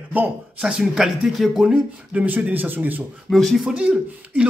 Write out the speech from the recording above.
Bon, ça c'est une qualité qui est connue de M. Denis Sassou Nguesso. Mais aussi, il faut dire, il